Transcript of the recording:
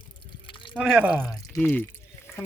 ভাই। কি?